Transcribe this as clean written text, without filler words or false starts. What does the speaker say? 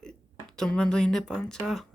Tomando in panza.